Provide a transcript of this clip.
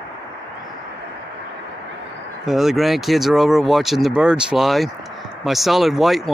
The grandkids are over watching the birds fly. My solid white one.